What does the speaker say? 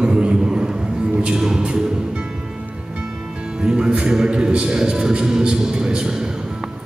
Know who you are. I don't know what you're going through. You might feel like you're the saddest person in this whole place right now.